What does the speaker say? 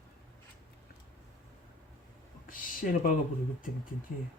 막 쎄려 박아버리고 든지.